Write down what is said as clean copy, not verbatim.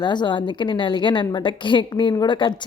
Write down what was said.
So అందుకే నేను అలిగాను అనమాట. కేక్ నేను కూడా కట్.